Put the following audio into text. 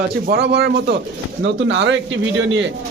আছি। বরাবরের মতো নতুন আরও একটি ভিডিও নিয়ে।